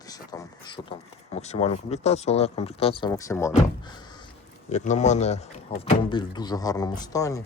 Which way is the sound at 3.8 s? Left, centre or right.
Centre.